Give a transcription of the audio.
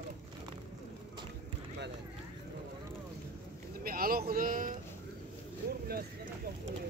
Mana. Endi men alohida 4 million.